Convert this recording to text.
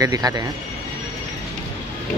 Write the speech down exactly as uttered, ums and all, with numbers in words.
दिखाते हैं।